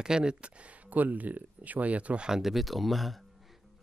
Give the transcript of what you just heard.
كانت كل شوية تروح عند بيت أمها.